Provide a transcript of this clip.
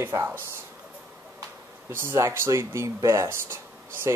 Safehouse. This is actually the best safe.